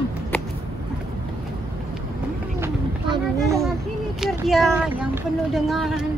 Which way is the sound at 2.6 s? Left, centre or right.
Centre.